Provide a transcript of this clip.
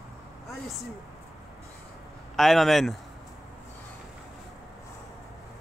Allez, Sim. Allez, m'amène.